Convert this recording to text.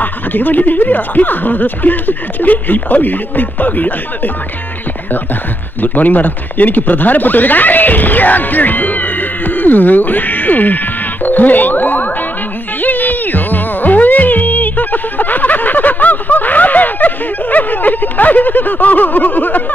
Good morning madam. എനിക്ക് പ്രധാനപ്പെട്ട ഒരു.